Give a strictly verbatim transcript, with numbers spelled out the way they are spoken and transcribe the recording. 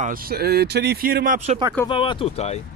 Czyli firma przepakowała tutaj.